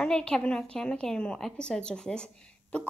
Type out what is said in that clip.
Kevin, I can't make any more episodes of this.